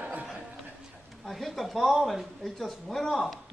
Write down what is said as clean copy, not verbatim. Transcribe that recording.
I hit the ball and it just went off.